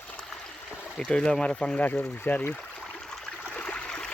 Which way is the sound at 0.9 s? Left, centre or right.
Centre.